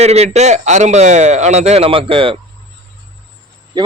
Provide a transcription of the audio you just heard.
விட்டு அரும்பு ஆனது நமக்கு.